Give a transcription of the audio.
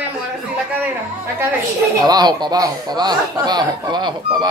Amor, así la cadera, la cadera. Pa' abajo, pa' abajo, pa' abajo, pa' abajo, pa' abajo, pa' abajo.